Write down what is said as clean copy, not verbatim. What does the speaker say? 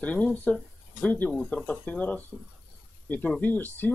Стремимся, выйди утром, посмотри на росу. И ты увидишь силу.